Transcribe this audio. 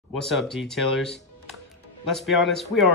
What's up, detailers? Let's be honest, we are.